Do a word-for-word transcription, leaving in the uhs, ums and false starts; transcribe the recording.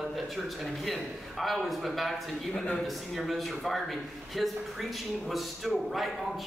Led that church. And again, I always went back to, even though the senior minister fired me, his preaching was still right on.